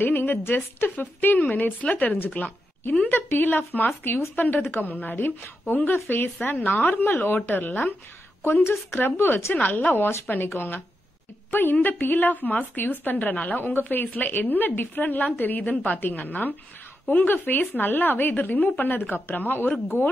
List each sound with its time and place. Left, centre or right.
0.0 s a woman's voice: left
9.5 s a woman's voice: left
10.5 s a woman's voice: left
11.8 s a woman's voice: left
13.6 s a woman's voice: left